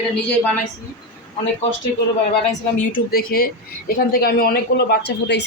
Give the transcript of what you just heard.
এটা নিজেই বানাইছি, অনেক কষ্ট করে বানাইছিলাম ইউটিউব দেখে। এখান থেকে আমি অনেকগুলো বাচ্চা ফুটাইছি।